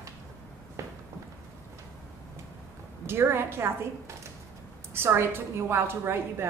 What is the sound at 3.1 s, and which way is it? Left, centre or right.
Speech, right.